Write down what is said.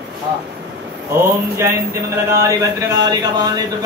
हाँ। ओम जयंती मंगलकाली भद्रकाली कपाली दुर्गा।